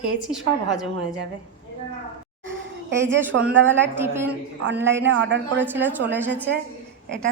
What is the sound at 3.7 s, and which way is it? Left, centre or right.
A woman's voice, centre.